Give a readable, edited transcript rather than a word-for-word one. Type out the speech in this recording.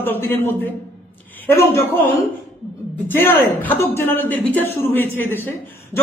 10 দিনের মধ্যে। এবং যখন জেনারেল, ঘাতক জেনারেলদের বিচার শুরু হয়েছে এদেশে।